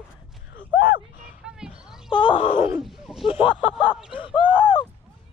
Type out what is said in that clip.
Oh! Oh! Oh!